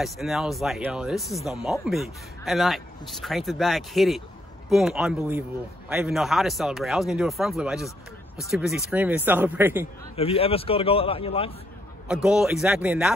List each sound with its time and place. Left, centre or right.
0.0 s speech: centre
10.1 s a man's voice: centre
12.1 s speech: centre